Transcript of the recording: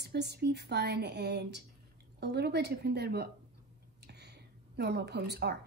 It's supposed to be fun and a little bit different than what normal poems are.